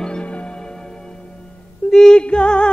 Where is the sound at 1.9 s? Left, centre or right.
Centre.